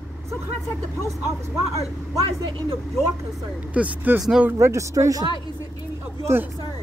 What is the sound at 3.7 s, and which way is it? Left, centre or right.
Speech, right.